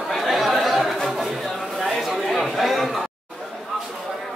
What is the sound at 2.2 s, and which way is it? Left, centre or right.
Chatter, centre.